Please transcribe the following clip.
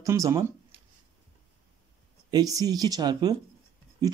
Yaptığım zaman eksi 2 çarpı 3.